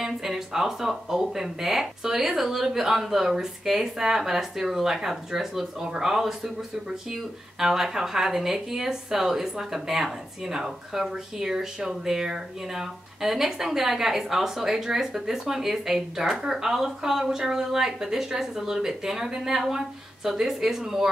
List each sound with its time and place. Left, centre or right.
0.0 s speech: centre
7.5 s speech: centre